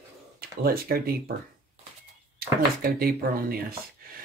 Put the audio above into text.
Let's go deeper. Let's go deeper on this.